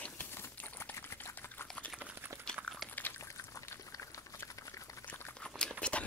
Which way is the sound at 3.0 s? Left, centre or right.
Left.